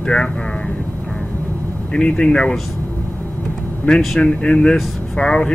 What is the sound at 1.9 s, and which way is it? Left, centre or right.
Speech, centre.